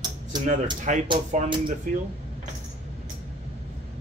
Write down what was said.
It's another type of farming the field.